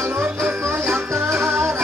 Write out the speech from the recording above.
No soy.